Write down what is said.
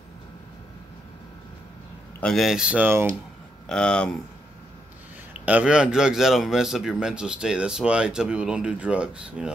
Okay, so, if you're on drugs, that'll mess up your mental state. That's why I tell people don't do drugs, you know.